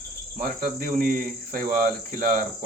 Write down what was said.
महाराष्ट्रात देवणी, साहिवाल, खिलार.